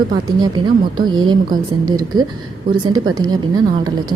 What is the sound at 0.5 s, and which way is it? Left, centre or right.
A woman's voice, centre.